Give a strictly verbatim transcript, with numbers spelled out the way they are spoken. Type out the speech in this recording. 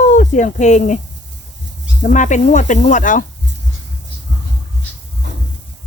เสียงเพลงนี่ แล้วมาเป็นงวดเป็นงวดเอา